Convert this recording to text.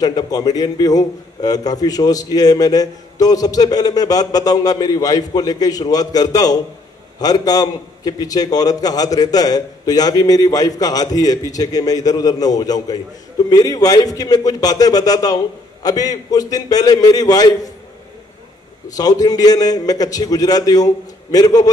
Stand up comedian भी हूँ, काफ़ी शोज़ किए हैं मैंने। तो सबसे पहले मैं बात बताऊंगा, मेरी वाइफ को लेकर ही शुरुआत करता हूँ। हर काम के पीछे एक औरत का हाथ रहता है, तो यहाँ भी मेरी वाइफ का हाथ ही है पीछे के मैं इधर उधर ना हो जाऊं कहीं। तो मेरी वाइफ की मैं कुछ बातें बताता हूँ। अभी कुछ दिन पहले मेरी वाइफ साउथ इंडियन है, मैं कच्छी गुजराती हूँ। मेरे को।